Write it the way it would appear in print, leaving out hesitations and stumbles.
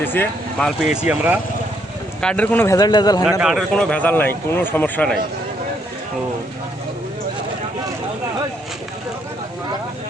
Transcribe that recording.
এসে মাল পেয়েছি আমরা। কার্ডের কোনো ভেজাল টেজাল হয় না তো? না, কার্ডের কোনো ভেজাল নাই, কোনো সমস্যা নাই। ও।